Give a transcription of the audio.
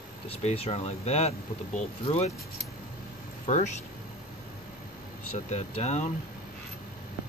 The spacer on it like that, and put the bolt through it first. Set that down.